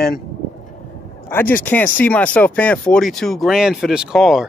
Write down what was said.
I just can't see myself paying 42 grand for this car.